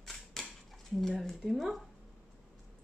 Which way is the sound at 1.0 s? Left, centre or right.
Centre.